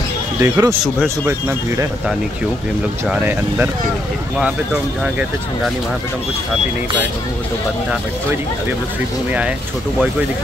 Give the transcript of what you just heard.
देख रहे हो सुबह सुबह इतना भीड़ है, पता नहीं क्यों। अभी हम लोग जा रहे हैं अंदर। देखिए वहाँ पे तो हम जहाँ गए थे छंगानी, वहाँ पे तो हम कुछ खा पी नहीं पाए, वो तो बंद था, बट कोई नहीं। अभी हम लोग श्रीभूमि आए, छोटू बॉय को ही दिखा।